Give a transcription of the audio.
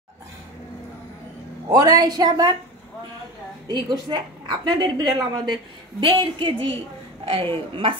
ওরা এসে আবার ই করছে, আপনাদের বিড়াল আমাদের 1.5 কেজি মাছ।